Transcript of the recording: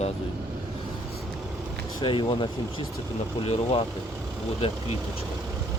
Ще його нахімчистити, наполірувати, буде квіточка.